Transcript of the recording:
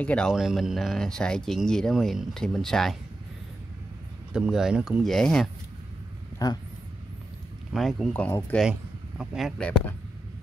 Cái đầu này mình xài chuyện gì đó mình thì mình xài, tùm gời nó cũng dễ ha. Đó. Máy cũng còn ok, ốc ác đẹp.